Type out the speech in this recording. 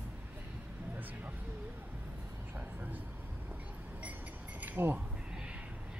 That's enough. Try first. Oh.